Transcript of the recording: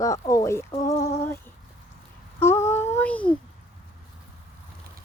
ก็โอยโอย โอย